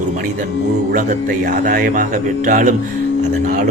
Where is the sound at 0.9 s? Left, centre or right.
Right.